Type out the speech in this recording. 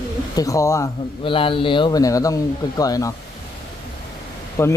ติดคออ่ะ เวลาเลี้ยวไปไหนก็ต้องก่อยๆ เนาะ